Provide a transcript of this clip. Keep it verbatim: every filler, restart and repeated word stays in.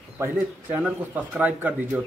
तो पहले चैनल को सब्सक्राइब कर दीजिए।